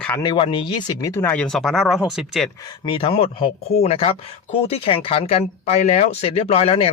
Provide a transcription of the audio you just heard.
ขันในวันนี้ 20 มิถุนายน 2567 มีทั้งหมด 6 คู่นะครับ คู่ที่แข่งขันกันไปแล้วเสร็จเรียบร้อยแล้วเนี่ย